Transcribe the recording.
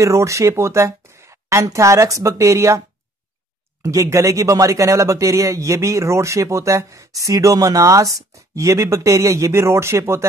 Rod shape होता है। Anthrax bacteria, ये गले की बीमारी करने वाला बैक्टीरिया है, ये भी रोड शेप होता है। सीडोमोनास, ये भी बैक्टीरिया, ये भी रोड शेप होता है।